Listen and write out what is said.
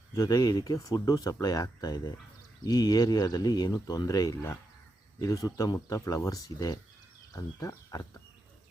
ಜೊತೆಗೆ ಇದಕ್ಕೆ food supply ಆಗ್ತಾ ಇದೆ. ಈ ಏರಿಯಾದಲ್ಲಿ ಏನೂ ತೊಂದರೆ ಇಲ್ಲ. ಇದು ಸುತ್ತಮುತ್ತ ಫ್ಲವರ್ಸ್ ಇದೆ ಅಂತ ಅರ್ಥ.